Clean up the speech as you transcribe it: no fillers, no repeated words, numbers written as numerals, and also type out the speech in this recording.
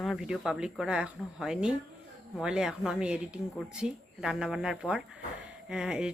আমার video public করা এখনও হয়নি, মোবাইলে এখনও আমি এডিটিং করছি রান্নাবান্নার পর।